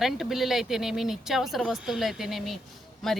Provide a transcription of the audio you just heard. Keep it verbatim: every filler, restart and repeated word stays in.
Current బిల్లులు అయితేనేమి, నిత్యావసర వస్తువులు అయితేనేమి, మరి.